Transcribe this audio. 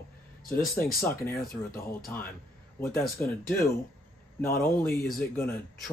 So this thing's sucking air through it the whole time. What that's going to do, not only is it going to